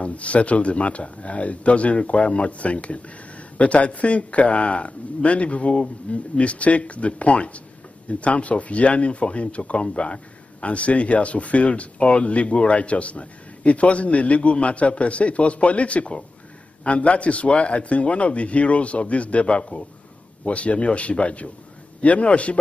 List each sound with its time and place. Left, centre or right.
0.0 s speech: left